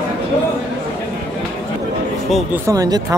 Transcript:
Хуб дӯстон, инҷа.